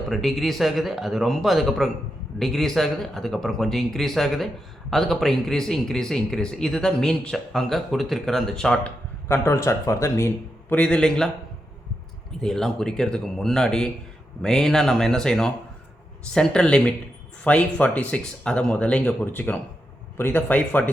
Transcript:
அப்புறம் டிக்ரீஸ் ஆகுது, அது ரொம்ப அதுக்கப்புறம் டிக்ரீஸ் ஆகுது, அதுக்கப்புறம் கொஞ்சம் இன்க்ரீஸ் ஆகுது, அதுக்கப்புறம் increase, increase, increase. இதுதான் மீன் அங்கே கொடுத்துருக்கிற அந்த chart, control chart for the mean. புரியுது இல்லைங்களா? இதையெல்லாம் குறிக்கிறதுக்கு முன்னாடி மெயினாக நம்ம என்ன செய்யணும்? சென்ட்ரல் லிமிட் 546, அதை முதல்ல இங்கே குறிச்சிக்கணும். புரியுதா? 540.